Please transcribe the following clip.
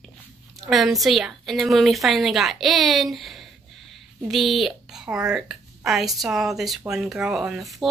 So yeah, and then when we finally got in the park, I saw this one girl on the floor.